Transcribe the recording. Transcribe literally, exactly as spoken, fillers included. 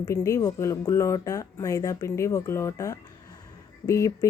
పిండి, ఒక లోట మైదా పిండి, ఒక లోట బియ్య పిండి.